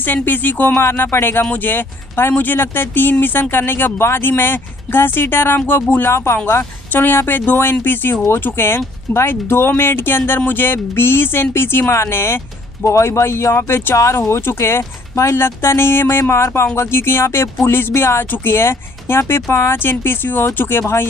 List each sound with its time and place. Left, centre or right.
0.0 s speech: left
13.9 s speech: left
14.2 s speech: left